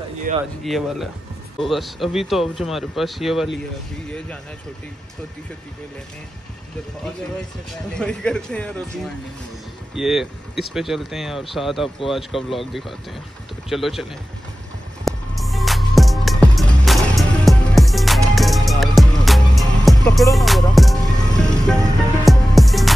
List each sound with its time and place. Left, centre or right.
0.3 s speech: right
0.7 s speech: centre
7.9 s speech: centre
15.0 s music: centre
22.2 s music: centre